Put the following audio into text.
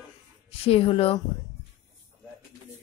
সে হলো।